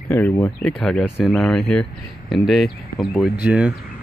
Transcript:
Hey everyone, it's Kagasin right here, and today my boy Jim.